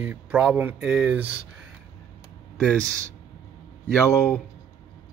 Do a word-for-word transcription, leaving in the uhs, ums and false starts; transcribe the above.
The problem is this yellow.